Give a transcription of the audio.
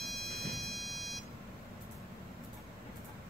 (no speech)